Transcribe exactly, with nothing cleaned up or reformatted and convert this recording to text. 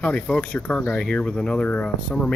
Howdy folks, your car guy here with another uh, summer